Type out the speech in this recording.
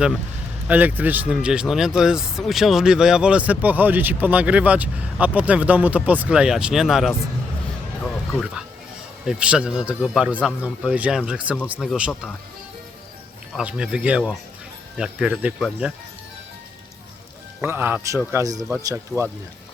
Elektrycznym gdzieś, no nie? To jest uciążliwe. Ja wolę sobie pochodzić i ponagrywać, a potem w domu to posklejać, nie? Naraz. O kurwa. Wszedłem do tego baru za mną, powiedziałem, że chcę mocnego szota. Aż mnie wygięło, jak pierdykłem, nie? No, a przy okazji zobaczcie, jak tu ładnie.